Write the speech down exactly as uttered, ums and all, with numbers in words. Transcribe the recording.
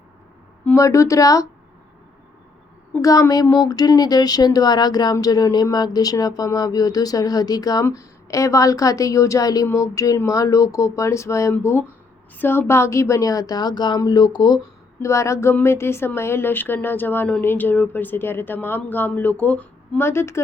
મઢુતરા ગામે મોકડ્રીલ નિદર્શન દ્વારા ગ્રામજનોને માર્ગદર્શન આપવામાં આવ્યું હતું. સરહદી ગામ એવાલ ખાતે યોજાયેલી મોકડ્રીલમાં લોકો પણ સ્વયંભૂ સહભાગી બન્યા હતા. ગામ લોકો દ્વારા ગમે તે સમયે લશ્કરના જવાનોની જરૂર પડશે ત્યારે તમામ ગામ લોકો મદદ.